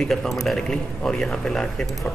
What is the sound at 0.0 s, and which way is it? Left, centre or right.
Speech, centre.